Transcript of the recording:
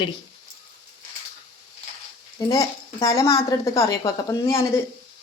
ഇതിന്റെ തല മാത്രം എടുത്ത് കറിയൊക്കെ വെക്കാം. അപ്പം ഇന്ന് ഞാനിത്.